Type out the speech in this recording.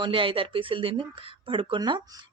Only 5-6 పీసులు తిని పడుకున్నా.